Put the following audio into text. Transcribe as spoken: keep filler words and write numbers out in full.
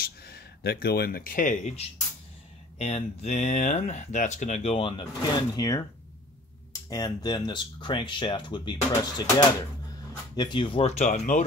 That go in the cage. And then that's gonna go on the pin here. And then this crankshaft would be pressed together. If you've worked on motor